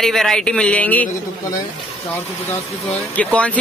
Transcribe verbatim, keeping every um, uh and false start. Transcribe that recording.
Variety मिल जाएंगी। तुक्कल है चार सौ पचास की सौ है। कि कौन सी?